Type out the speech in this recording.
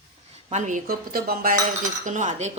మనం ఏ కప్పుతో బొంబాయి రవ్వ తీసుకున్నాం అదే.